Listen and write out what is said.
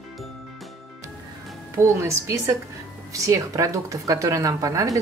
Полный список всех продуктов, которые нам понадобятся,